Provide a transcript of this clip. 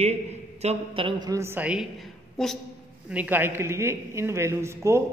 जब तरंग फलन साई उस निकाय के लिए इन वैल्यूज को।